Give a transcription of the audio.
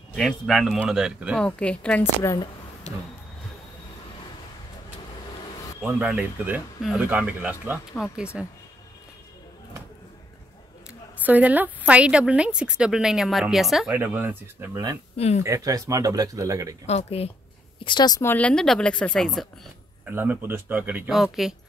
Trends brand மூணு தான் இருக்குது. Okay, trends brand. Own brand இருக்குது, அது காமிக்க லாஸ்ட்ல. Okay sir. So இதெல்லாம் 599, 699 எம்ஆர்பியா sir? 599, 699. Extra small, double XL எல்லாம் கிடைக்கும். Okay, extra ஸ்மால்லேருந்து double XL size. எல்லாமே புது ஸ்டாக் கிடைக்கும். ஓகே.